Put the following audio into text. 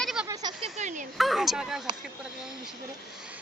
আপনারা সাবস্ক্রাইব করে নিন। সাবস্ক্রাইব করে দিবেন বেশি করে।